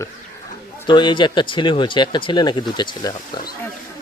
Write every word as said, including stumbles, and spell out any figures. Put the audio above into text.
তো এই যে একটা ছেলে হয়েছে, একটা ছেলে নাকি দুটো ছেলে আপনার?